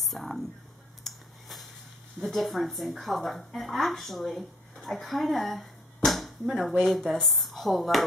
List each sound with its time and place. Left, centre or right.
0.0 s speech: centre
1.0 s a sound: centre
2.1 s a woman's voice: centre